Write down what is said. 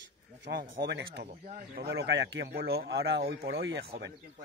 Son jóvenes todo. Todo lo que hay aquí en vuelo ahora, hoy por hoy, es joven.